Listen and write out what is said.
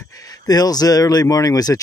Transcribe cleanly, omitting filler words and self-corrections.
The hills early morning was a